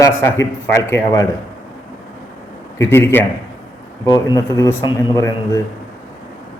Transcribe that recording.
Sahib Phalke award കിട്ടിയിരിക്കുകയാണ്. അപ്പോൾ ഇന്നത്തെ ദിവസം എന്ന് പറയുന്നത്